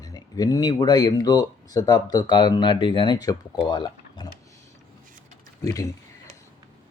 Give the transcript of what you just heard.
ఇవన్నీ కూడా 8వ శతాబ్ద కాలం నాటిగానే చెప్పుకోవాలి మనం వీటిని.